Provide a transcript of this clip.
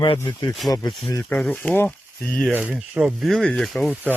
Медний той хлопець мій, кажу, о, є. Він що, білий? Я кажу, так.